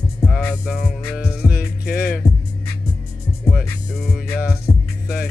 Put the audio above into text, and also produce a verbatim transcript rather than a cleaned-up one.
I don't really care. What do y'all say?